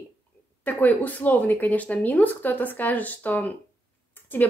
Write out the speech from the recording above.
Такой условный, конечно, минус. Кто-то скажет, что тебе